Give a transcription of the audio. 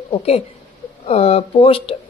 Okay, post.